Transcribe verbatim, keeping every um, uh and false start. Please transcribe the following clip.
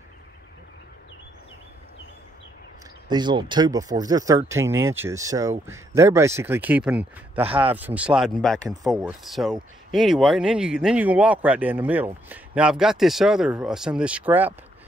These little two by fours, they're thirteen inches, so they're basically keeping the hives from sliding back and forth. So anyway, and then you then you can walk right down the middle. Now I've got this other, uh, some of this scrap.